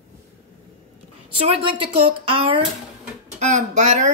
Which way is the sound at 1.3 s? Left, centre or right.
Right.